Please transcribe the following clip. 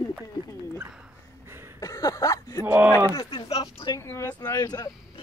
Boah. Du hättest den Saft trinken müssen, Alter.